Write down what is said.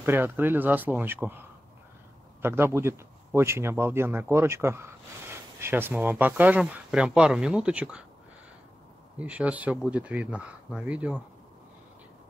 Приоткрыли заслоночку. Тогда будет очень обалденная корочка. Сейчас мы вам покажем. Прям пару минуточек. И сейчас все будет видно на видео.